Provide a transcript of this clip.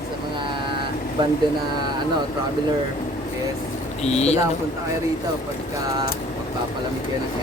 Sa mga banda na ano, traveler. Yes. Ito lang, punta kayo rito pagka magpapalamig kayo ng